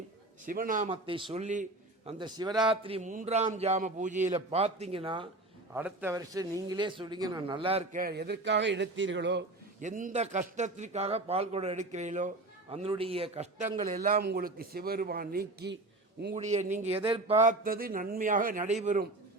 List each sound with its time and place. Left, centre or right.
0.4 s a man's voice: right
5.7 s a man's voice: centre; by 9.4 s right
9.8 s a man's voice: right
16.3 s a man's voice: right
17.4 s a man's voice: right